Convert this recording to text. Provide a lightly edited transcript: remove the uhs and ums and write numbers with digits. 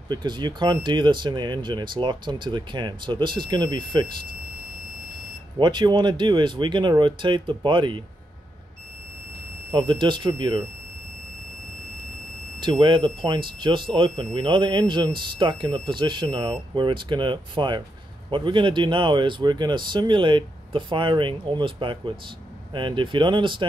Because you can't do this in the engine, it's locked onto the cam. So this is going to be fixed. What you want to do is we're going to rotate the body of the distributor to where the point's just open. We know the engine's stuck in the position now where it's going to fire. What we're going to do now is we're going to simulate the firing almost backwards. And if you don't understand